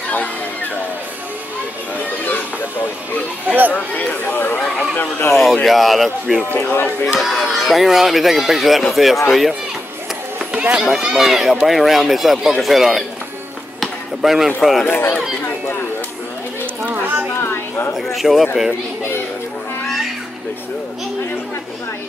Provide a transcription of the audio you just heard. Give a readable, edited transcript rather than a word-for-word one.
Look. Oh, God, that's beautiful. Bring it around, let me take a picture of that with this, will you? Bring it around me so I focus it on it. Bring it around in front of me. I can show up here. They should.